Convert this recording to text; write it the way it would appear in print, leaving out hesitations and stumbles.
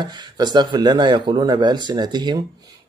فاستغفر لنا يقولون بألسنتهم.